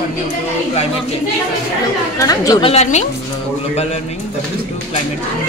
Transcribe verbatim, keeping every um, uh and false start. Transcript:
Climate change. କ'ଣ? Global warming. Global warming due to climate change.